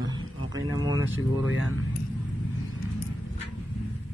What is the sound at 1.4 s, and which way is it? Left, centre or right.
Speech, left.